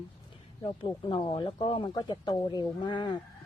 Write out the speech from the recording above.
เราปลูกหน่อแล้วก็มันก็จะโตเร็วมาก